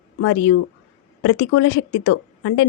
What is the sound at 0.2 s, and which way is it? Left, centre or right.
A woman's voice, left.